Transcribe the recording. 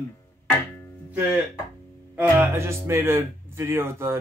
I just made a video with the